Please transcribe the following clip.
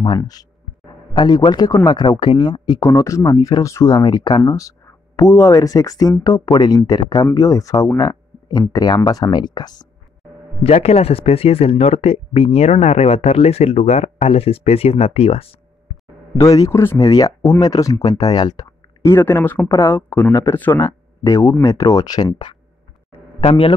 Humanos. Al igual que con Macrauchenia y con otros mamíferos sudamericanos, pudo haberse extinto por el intercambio de fauna entre ambas Américas, ya que las especies del norte vinieron a arrebatarles el lugar a las especies nativas. Doedicurus medía 1,50 m de alto y lo tenemos comparado con una persona de 1,80 m. También lo